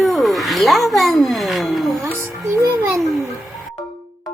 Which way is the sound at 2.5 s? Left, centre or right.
Right.